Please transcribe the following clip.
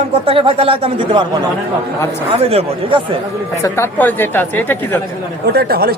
করতে হবে ভাই, তাহলে হয়তো আমি দিতে পারবো না। আমি দেবো, ঠিক আছে। আচ্ছা, তারপরে যেটা আছে এটা কি যাচ্ছে? ওটা একটা।